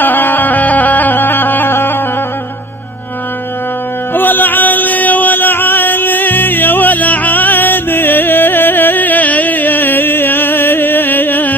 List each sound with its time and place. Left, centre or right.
0.0 s music: left
4.1 s music: left